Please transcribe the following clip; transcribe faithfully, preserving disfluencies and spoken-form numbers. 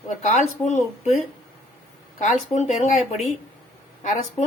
ஒரு கால் ஸ்பூன் உப்பு, கால் ஸ்பூன் பெருங்காயப்பொடி, அரை ஸ்பூன்.